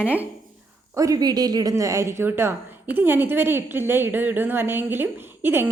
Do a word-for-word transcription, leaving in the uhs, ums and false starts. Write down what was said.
ഞാൻ ഒരു വീഡിയോയിൽ ഇടുന്നതായിരിക്കും കേട്ടോ. ഇത് ഞാൻ ഇതുവരെ ഇട്ടില്ല, ഇടും ഇടുമെന്ന് പറഞ്ഞെങ്കിലും ഇതെങ്ങനെ.